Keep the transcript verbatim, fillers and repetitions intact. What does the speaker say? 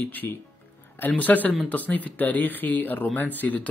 تشي. المسلسل من تصنيف التاريخي الرومانسي.